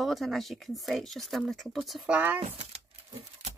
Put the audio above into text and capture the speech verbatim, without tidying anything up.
And as you can see, it's just them little butterflies.